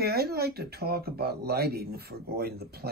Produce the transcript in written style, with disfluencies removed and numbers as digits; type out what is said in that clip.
I'd like to talk about lighting for growing the plant.